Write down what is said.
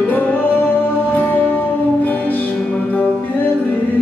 哦，为什么道别离？